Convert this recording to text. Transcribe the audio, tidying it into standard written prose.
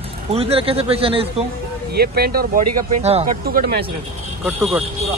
Original कैसे पहचाने इसको? ये पेंट और बॉडी का paint cut to cut match रहता है। Cut to cut. पूरा।